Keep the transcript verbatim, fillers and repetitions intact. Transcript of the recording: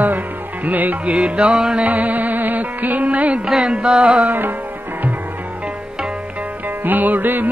मिगी लाने की नहीं देंदा। मुड़ी।